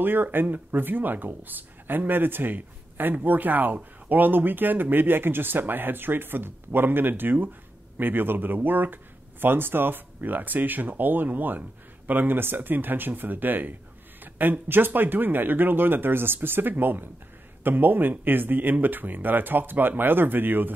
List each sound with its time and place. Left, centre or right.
0.0 s speech: right